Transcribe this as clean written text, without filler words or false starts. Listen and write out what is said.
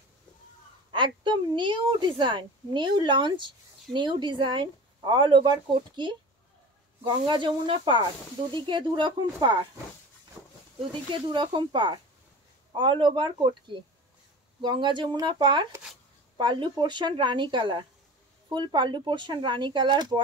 একদম new design, new launch, new design, all over Kotki, Ganga Jamuna পাড়, দুদিকে দুরকম পাড়, দুদিকে দুরকম পাড়, অল ওভার কোটকি, গঙ্গা যমুনা পাড়, পাল্লু পোর্শন রানী কালার, ফুল পাল্লু পোর্শন রানী কালার।